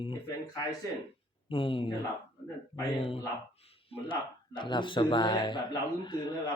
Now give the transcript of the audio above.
ให้แฟนคลายเส้น แค่หลับนั่นไปหลับเหมือนหลับ หลับสบาย ลืมตื่นเลยอะแบบเราลืมตื่นแล้วเรา